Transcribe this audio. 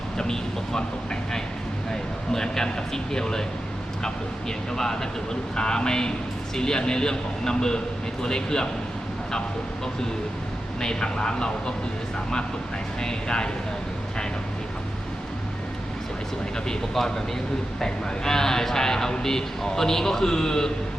จะมีอุปกรณ์ตกแต่งให้ ใช่ครับ เหมือนกันกับ Sixtel เลยครับผมเพียงแค่ว่าถ้าเกิดว่าลูกค้าไม่ซีเรียสในเรื่องของ number ในตัวเลขเครื่องครับผมก็คือในทางร้านเราก็คือสามารถตกแต่งให้ได้เลย ได้เลย ใช่ครับพี่ครับ สวยๆครับพี่ อุปกรณ์แบบนี้ก็คือแต่งมาเลย อ่าใช่ครับคุณพี่ อ๋อ ตัวนี้ก็คือ